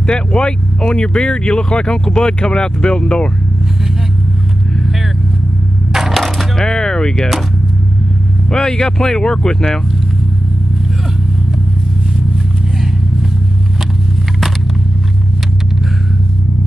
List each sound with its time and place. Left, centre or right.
0.0 s speech: left
6.1 s coin: centre
6.5 s speech: left
8.5 s speech: left